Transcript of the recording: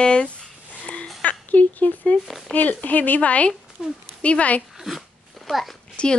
Can you kisses? Hey, Levi. Levi. What? Do you